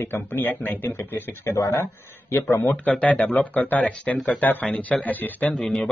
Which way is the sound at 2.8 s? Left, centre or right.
Left.